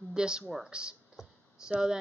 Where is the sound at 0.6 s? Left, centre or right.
Centre.